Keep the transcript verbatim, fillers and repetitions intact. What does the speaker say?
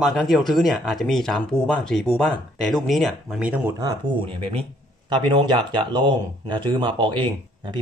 บางครั้งที่เราซื้อเนี่ยอาจจะมีสามภูบ้างสี่ภูบ้าง แต่ลูกนี้เนี่ยมันมีทั้งหมดห้าภูเนี่ยแบบนี้ ถ้าพี่น้องอยากจะลองนะซื้อมาปอกเองนะพี่